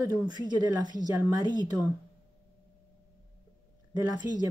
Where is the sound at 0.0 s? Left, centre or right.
Centre.